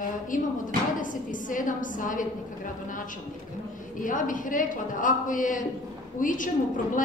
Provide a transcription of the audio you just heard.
Imamo 27 savjetnika gradonačelnika i ja bih rekla da ako je u ičemu problem